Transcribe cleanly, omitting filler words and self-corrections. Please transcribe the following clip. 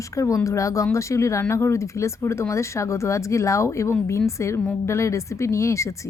নমস্কার বন্ধুরা, গঙ্গাশিউলি রান্নাঘর উইথ ভিলেজ ফুডে তোমাদের স্বাগত। আজকে লাউ এবং বিনসের মুগ ডালের রেসিপি নিয়ে এসেছি।